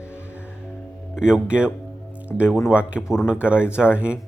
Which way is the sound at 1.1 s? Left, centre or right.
Centre.